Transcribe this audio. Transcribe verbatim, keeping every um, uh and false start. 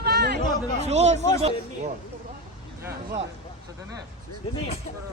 Все, Денис.